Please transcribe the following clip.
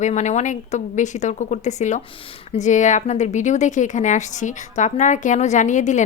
মানে অনেক তো বেশি তর্ক করতেছিল যে আপনাদের ভিডিও দেখে এখানে আসছি, তো আপনারা কেন জানিয়ে দিলেন।